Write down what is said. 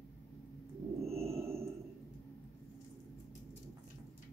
(no speech)